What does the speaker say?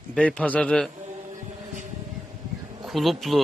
Beypazarı Kuluplu.